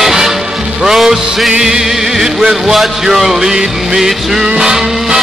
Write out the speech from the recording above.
Proceed with what you're leading me to.